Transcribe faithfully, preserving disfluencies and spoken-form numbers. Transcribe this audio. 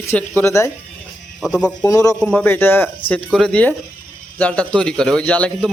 Set করে দেয় অথবা কোনো রকমভাবে এটা সেট করে দিয়ে জালটা তৈরি করে। ওই জালে কিন্তু।